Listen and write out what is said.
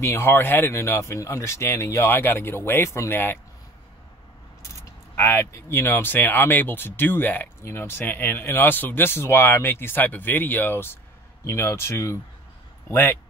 Being hard-headed enough and understanding, yo, I got to get away from that. You know what I'm saying? I'm able to do that. You know what I'm saying? And also, this is why I make these type of videos, to let